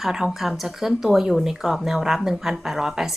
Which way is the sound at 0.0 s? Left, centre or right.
Centre.